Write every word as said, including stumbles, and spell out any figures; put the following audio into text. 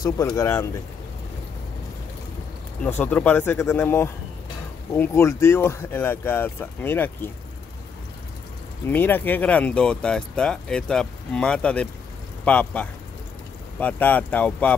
Súper grande. Nosotros parece que tenemos un cultivo en la casa. Mira aquí. Mira qué grandota está esta mata de papa, patata o papa.